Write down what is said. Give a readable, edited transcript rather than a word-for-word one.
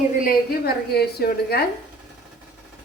ഇതിലേക്ക് പിറക്കി ഒഴിച്ചു കൊടുക്കാൻ.